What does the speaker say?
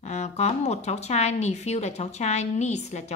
Có một cháu trai, nephew là cháu trai, niece là cháu.